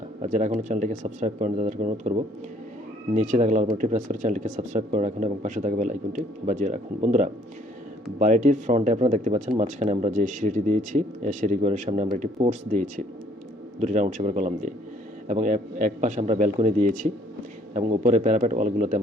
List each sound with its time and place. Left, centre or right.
0.2 s speech: right